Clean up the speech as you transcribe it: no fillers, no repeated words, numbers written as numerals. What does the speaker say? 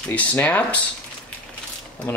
These snaps. I'm going